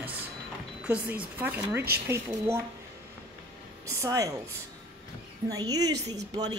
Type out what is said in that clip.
Because these fucking rich people want sales. And they use these bloody